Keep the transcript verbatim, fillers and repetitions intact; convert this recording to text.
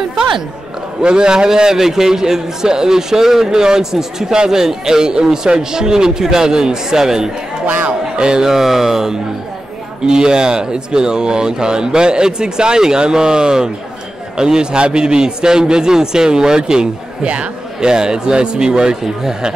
Been fun. Well, I haven't had a vacation. The show has been on since two thousand eight, and we started shooting in two thousand seven. Wow. And, um, yeah, it's been a long time, but it's exciting. I'm, um, I'm just happy to be staying busy and staying working. Yeah. Yeah, it's nice to be working.